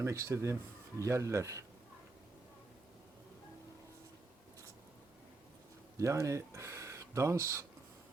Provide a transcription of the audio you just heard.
Vermek istediğim yerler. Yani dans.